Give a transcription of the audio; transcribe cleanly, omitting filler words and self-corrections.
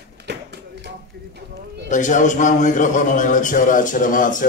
Takže já už mám u mikrofonu nejlepšího hráče domácího.